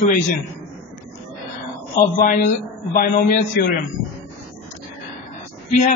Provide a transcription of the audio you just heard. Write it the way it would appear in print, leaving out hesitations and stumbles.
Equation of binomial theorem. We have